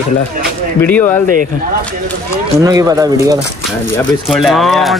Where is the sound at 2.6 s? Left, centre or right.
Centre.